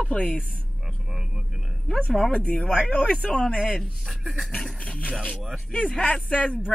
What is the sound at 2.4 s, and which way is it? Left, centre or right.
Speech, left.